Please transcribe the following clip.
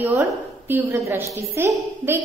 ओर तीव्र दृष्टि से देख।